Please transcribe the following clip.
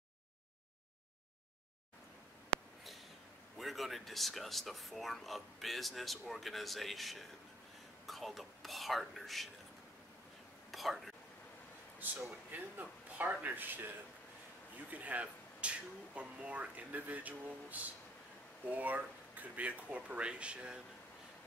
We're going to discuss the form of business organization called a partnership. So in the partnership, you can have two or more individuals, or could be a corporation.